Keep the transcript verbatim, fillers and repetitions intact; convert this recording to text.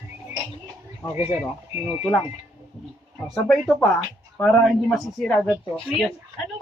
Okay, sir, oh. Minuto lang. Oh, sabay ito pa, para hindi masisira agad to. Yes. Ano?